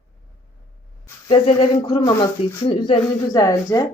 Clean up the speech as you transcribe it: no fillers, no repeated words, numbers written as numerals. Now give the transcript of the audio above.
Bezelerin kurumaması için üzerini güzelce